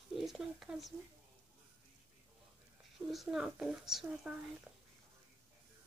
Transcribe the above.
She's my cousin. She's not gonna survive.